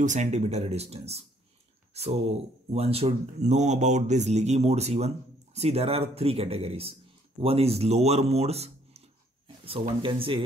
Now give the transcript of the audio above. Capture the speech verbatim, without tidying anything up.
Centimeter distance. So one should know about these leaky modes even. See, there are three categories. One is lower modes. So one can say.